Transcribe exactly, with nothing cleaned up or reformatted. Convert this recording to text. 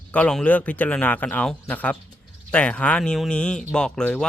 ก็ลองเลือกพิจารณากันเอานะครับ แต่ ห้า นิ้วนี้บอกเลยว่า